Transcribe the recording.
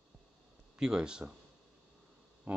B가 있어.